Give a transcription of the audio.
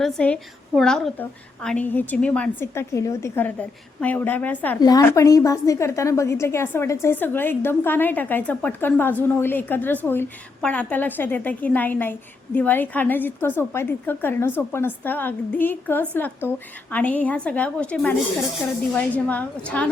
हे होणार होतं आणि ह्याची मी मानसिकता केली होती खरं तर. मग एवढ्या वेळा लहानपणी भाजणी करताना बघितलं की असं वाटायचं हे सगळं एकदम का नाही टाकायचं, पटकन भाजून होईल, एकत्रच होईल. पण आता लक्षात येतं की नाही नाही, दिवाळी खाणं जितकं सोपं आहे तितकं करणं सोपं नसतं, अगदी कस लागतो. आणि ह्या सगळ्या गोष्टी मॅनेज करत करत दिवाळी जेव्हा छान.